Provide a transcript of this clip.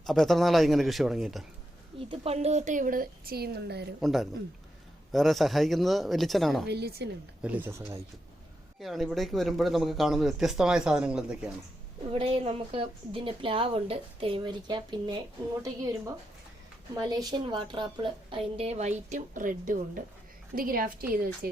അപ്പോൾ എത്ര നാളായി ഇങ്ങനെ കൃഷി തുടങ്ങിയിട്ട്? ഇത് പണ്ട് തൊട്ടേ ഇവിടെ ചെയ്യുന്നുണ്ടായിരുന്നു. ഉണ്ടായിരുന്നു. വേറെ സഹായിക്കുന്നത് വലിച്ചനാണോ? വല്യച്ഛനുണ്ട്. വലിച്ച സഹായിക്കും. ഒക്കെയാണ്. ഇവിടേക്ക് വരുമ്പോൾ നമുക്ക് കാണുന്ന വ്യത്യസ്തമായ സാധനങ്ങൾ എന്തൊക്കെയാണ്? ഇവിടെ നമുക്ക് ഇതിന്റെ പ്ലാവുണ്ട്, തേവരിക്ക. പിന്നെ ഇങ്ങോട്ടേക്ക് വരുമ്പോൾ Malaysian water apple, അതിന്റെ വൈറ്റും റെഡും ഉണ്ട്. ഇത് ഗ്രാഫ്റ്റ് ചെയ്ത് വെച്ചേക്കും.